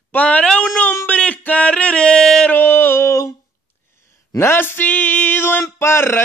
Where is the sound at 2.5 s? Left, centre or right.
Left.